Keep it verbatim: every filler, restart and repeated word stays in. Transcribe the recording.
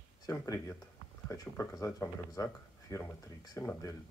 Всем привет! Хочу показать вам рюкзак фирмы Trixie, модель.